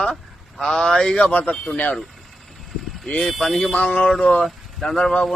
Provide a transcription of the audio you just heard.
హాయిగా బతుకుతున్నారు. ఏ పనికి మాలనోడు చంద్రబాబు.